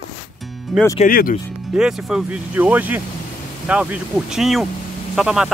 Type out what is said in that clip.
Meus queridos, esse foi o vídeo de hoje. Tá um vídeo curtinho, só para matar.